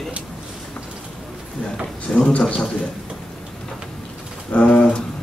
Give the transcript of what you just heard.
Ya, saya urut satu-satu ya.